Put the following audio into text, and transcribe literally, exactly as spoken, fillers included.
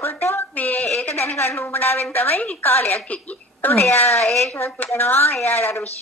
මේ ඒක දැනගන්න උවමනාවෙන් තමයි කාලයක් හිටියේ. එතකොට එයා ඒක කියනවා එයා අර.